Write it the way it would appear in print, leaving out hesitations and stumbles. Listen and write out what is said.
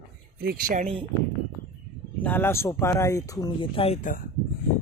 रिक्षानी नालासोपारा येथून येता येतं.